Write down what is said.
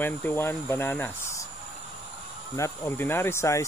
21 bananas. Not ordinary size.